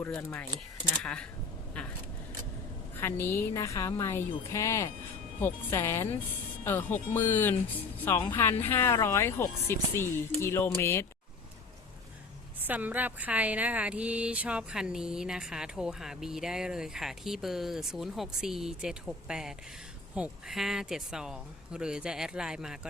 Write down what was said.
เรือนไมล์นะคะ อ่ะ คันนี้นะคะไมล์อยู่แค่600,00062,564 กิโลเมตร สำหรับใครนะคะที่ชอบคันนี้นะคะ โทรหาบีได้เลยค่ะ ที่เบอร์ 0647686572 หรือจะ add ไลน์มาก็